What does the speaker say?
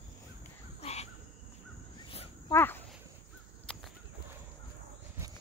Wow.